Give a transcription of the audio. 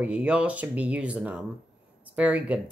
you. Y'all should be using them. It's very good.